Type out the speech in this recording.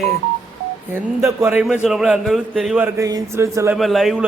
எந்த குறையுமே சொல்ல முடியாது, அந்தளவுக்கு தெளிவாக இருக்குது. இன்சூரன்ஸ் எல்லாமே லைவில்.